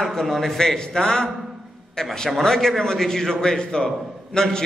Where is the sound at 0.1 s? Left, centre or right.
Centre.